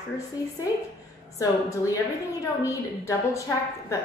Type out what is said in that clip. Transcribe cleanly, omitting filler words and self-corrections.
Accuracy's sake. So delete everything you don't need, double check that.